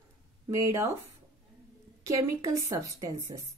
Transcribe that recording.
Made of chemical substances.